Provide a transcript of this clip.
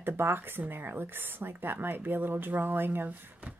The box in there, it looks like that might be a little drawing of